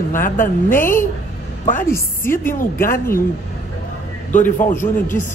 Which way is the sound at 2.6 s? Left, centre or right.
Left.